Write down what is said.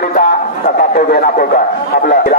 तसा तो बेनापूरकर आपलं.